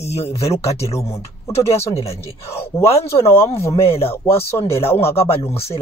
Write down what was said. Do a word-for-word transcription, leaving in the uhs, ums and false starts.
Vele ugade lo muntu, uthothi uyasondela nje. Once wena wamvumela wasondela ungakabalungiseli.